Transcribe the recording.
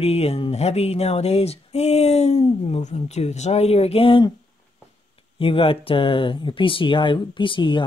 And heavy nowadays. And moving to the side here again, you've got your PCI